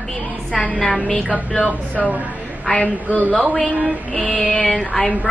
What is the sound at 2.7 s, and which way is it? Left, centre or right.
A woman's voice, left.